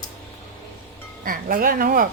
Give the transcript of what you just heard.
อ่ะแล้วก็น้องบอก